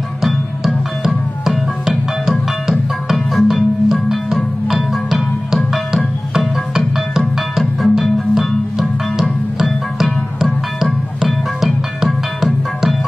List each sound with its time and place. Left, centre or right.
0.2 s music: centre
1.9 s music: centre
6.7 s music: centre
10.4 s music: centre